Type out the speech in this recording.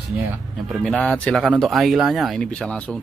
Ya. Yang berminat silakan untuk Ailanya ini bisa langsung.